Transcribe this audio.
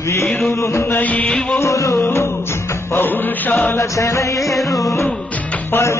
వీరులున్న ఈ ఊరు పౌరుషాల సెలయేరు.